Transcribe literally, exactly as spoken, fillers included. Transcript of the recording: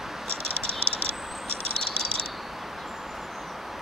(no speech)